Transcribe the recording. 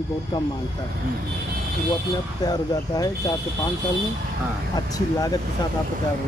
बहुत कम मांगता है, तो वो अपने आप तैयार हो जाता है 4 से 5 साल में। हाँ। अच्छी लागत के साथ आपका तैयार हो।